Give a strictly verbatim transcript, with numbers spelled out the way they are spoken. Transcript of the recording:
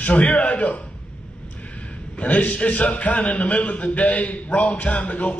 So here I go. And it's, it's up kind of in the middle of the day, wrong time to go.